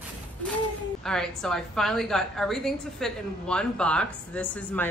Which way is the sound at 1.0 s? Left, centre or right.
Centre.